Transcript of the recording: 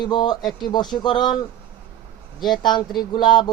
একটি বশীকরণ, যে তান্ত্রিকগুলা।